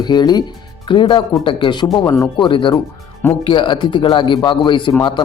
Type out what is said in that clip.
ಹೇಳಿ ಕ್ರೀಡಾಕೂಟಕ್ಕೆ ಶುಭವನ್ನು ಕೋರಿದರು. ಮುಖ್ಯ ಅತಿಥಿಗಳಾಗಿ ಭಾಗವಹಿಸಿ.